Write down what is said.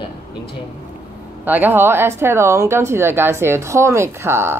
影車。大家好，S 車董，今次就介紹 Tomica。